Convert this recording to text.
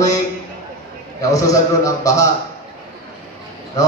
Tuig, nga uso sad ron ang baha. No?